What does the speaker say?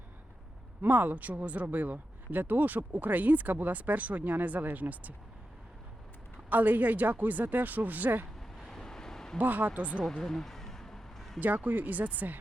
Мало чого зробило для того, щоб українська була з першого дня незалежності. Але я й дякую за те, що вже багато зроблено. Дякую і за це.